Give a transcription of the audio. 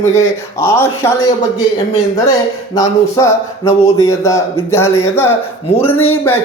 ನಿಮಗೆ ಆ ಶಾಲೆಯ ಬಗ್ಗೆ ಹೆಮ್ಮೆ ಎಂದರೆ, ನಾನು ಸಹ ನವೋದಯದ ವಿದ್ಯಾಲಯದ ಮೂರನೇ ಬ್ಯಾಚ್.